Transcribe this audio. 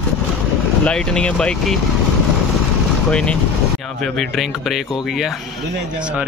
Light नहीं है bike की, कोई नहीं। यहाँ पे अभी ड्रिंक ब्रेक हो गई है, सारे।